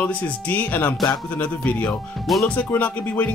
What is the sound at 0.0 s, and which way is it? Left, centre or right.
Music, centre.